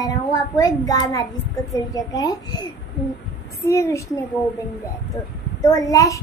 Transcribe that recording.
रहा हूँ आपको एक गाना जिसका शीर्षक है श्री कृष्ण गोविंद। तो लेट्स।